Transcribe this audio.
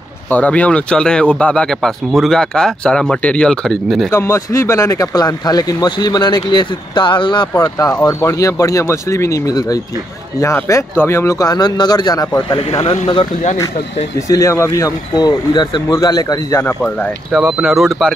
और अभी हम लोग चल रहे हैं वो बाबा के पास मुर्गा का सारा मटेरियल खरीदने। का मछली बनाने का प्लान था, लेकिन मछली बनाने के लिए ऐसे टालना पड़ता और बढ़िया बढ़िया मछली भी नहीं मिल रही थी यहाँ पे। तो अभी हम लोग को आनंद नगर जाना पड़ता, लेकिन आनंद नगर तो जा नहीं सकते, इसीलिए हम अभी हमको इधर से मुर्गा लेकर ही जाना पड़ रहा है। तो अब अपना रोड पार।